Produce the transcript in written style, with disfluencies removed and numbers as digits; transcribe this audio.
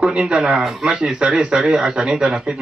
يكون عندنا مشي سريع سريع عشان عندنا خدمة.